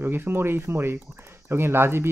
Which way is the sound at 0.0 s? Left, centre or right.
Right.